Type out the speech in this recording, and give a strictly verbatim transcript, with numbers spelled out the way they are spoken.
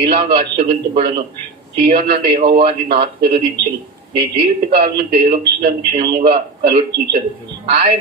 ఇలాగ ఆశీర్వదించబడును. సీయోను నుండి యెహోవా నిన్ను ఆశీర్వదించును. నీ జీవితకాలం యెరూషలేము క్షేమముగా కలుగ చూచెదవు. ఆయన.